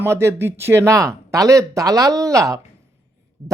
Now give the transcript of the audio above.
আমাদের দিচ্ছে না। তাহলে দালালরা।